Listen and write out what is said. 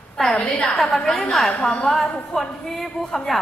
แต่ ไม่ได้ด่า แต่มันไม่ได้หมายความว่าทุกคนที่พูดคำหยาบ